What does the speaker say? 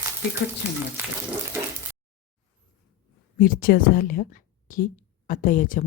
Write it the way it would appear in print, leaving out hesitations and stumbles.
तिखट छान वाटतं. मिरच्या झाल्या की आता याच्या.